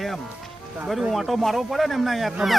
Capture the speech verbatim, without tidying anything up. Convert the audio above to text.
એમ બધું ઓટો મારવો પડે ને એમને અહીંયા ખબર.